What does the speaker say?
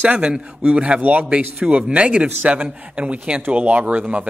7, we would have log base 2 of negative 7, and we can't do a logarithm of